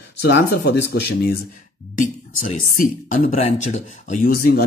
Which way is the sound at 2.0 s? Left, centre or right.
Left.